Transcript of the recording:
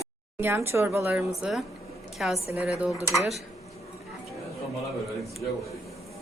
Yengem çorbalarımızı kaselere dolduruyor. En son bana ver, benim sıcak olsun.